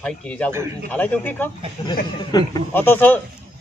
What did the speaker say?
Phai kirijagwi salai tongphi kha. Othocho.